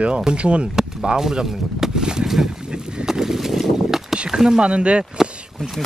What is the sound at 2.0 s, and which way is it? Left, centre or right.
Boat, right.